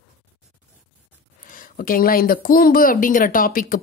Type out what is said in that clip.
ஓகேங்களா? இந்த கூம்பு அப்படிங்கிற டாபிக்.